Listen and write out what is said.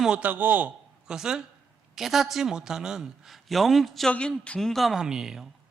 못하고 그것을 깨닫지 못하는 영적인 둔감함이에요.